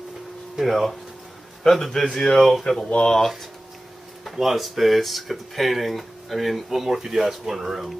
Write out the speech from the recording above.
You know, got the Vizio, got the loft, a lot of space, got the painting. I mean, what more could you ask for in a room?